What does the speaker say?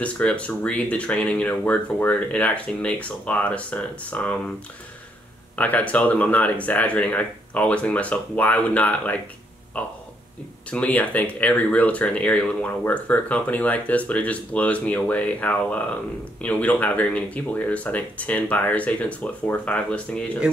The scripts, read the training, you know, word for word. It actually makes a lot of sense. Like I tell them, I'm not exaggerating. I always think to myself, why would not, like, oh, to me, I think every realtor in the area would want to work for a company like this, but it just blows me away how, you know, we don't have very many people here. There's, I think, 10 buyer's agents, what, 4 or 5 listing agents?